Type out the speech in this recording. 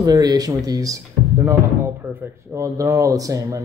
Variation with these. They're not all perfect. Well, they're not all the same.